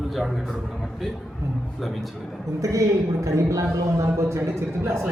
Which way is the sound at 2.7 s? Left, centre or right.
Right.